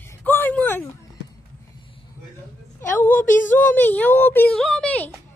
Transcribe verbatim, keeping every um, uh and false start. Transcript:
Corre, mano. É o lobisomem, é o lobisomem.